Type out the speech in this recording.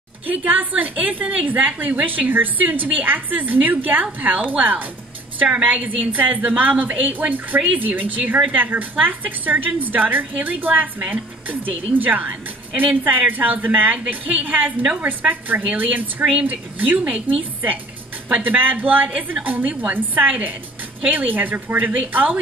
Kate Gosselin isn't exactly wishing her soon-to-be ex's new gal pal well. Star Magazine says the mom of eight went crazy when she heard that her plastic surgeon's daughter, Haley Glassman, is dating John. An insider tells the mag that Kate has no respect for Haley and screamed, "You make me sick." But the bad blood isn't only one-sided. Haley has reportedly always